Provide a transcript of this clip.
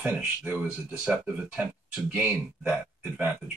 Finish. There was a deceptive attempt to gain that advantage.